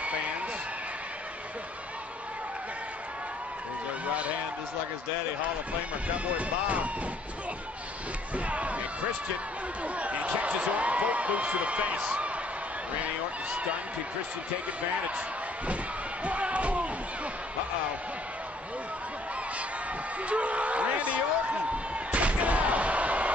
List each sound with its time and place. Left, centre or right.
5.4 s speech: right
8.5 s speech: right
9.9 s speech: right
16.3 s slam: right
20.2 s speech: right
21.9 s slam: right